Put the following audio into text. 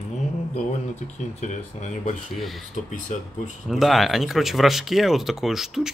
Ну, довольно-таки интересно. Они большие, 150 больше. Да, они, короче, в рожке, вот такой штучки.